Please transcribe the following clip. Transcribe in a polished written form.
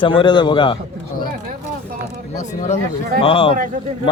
মরে যাবো গা। হ্যাঁ।